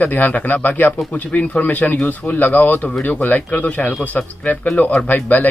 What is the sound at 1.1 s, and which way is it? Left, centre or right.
Speech, left.